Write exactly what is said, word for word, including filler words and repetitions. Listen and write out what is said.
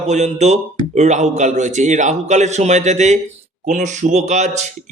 পর্যন্ত রাহুকাল রয়েছে। এই রাহুকালের সময়টাতে কোনো শুভ কাজ।